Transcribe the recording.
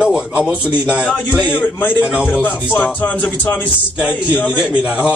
Know what? I'm mostly like, no, you hear it, mate. They rip it about 5 times every time it's skanking. You get me? Like.